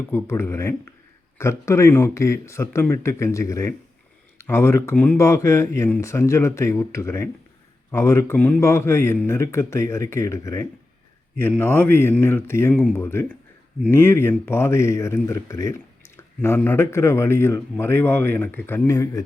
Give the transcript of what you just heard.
கூப்பிடுகிறேன். கர்த்தரை நோக்கி சத்தமிட்டு கெஞ்சுகிறேன். அவருக்கு முன்பாக என் சஞ்சலத்தை ஊற்றுகிறேன். அவருக்கு முன்பாக என் நெருக்கத்தை அறிக்கையிடுகிறேன். என் ஆவி என்னில் தியங்கும்போது நீர் என் பாதையை அறிந்திருக்கிறீர். நான் நடக்கிற வழியில் மறைவாக எனக்கு கண்ணி.